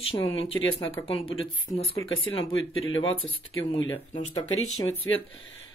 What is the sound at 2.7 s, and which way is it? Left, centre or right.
Speech, left.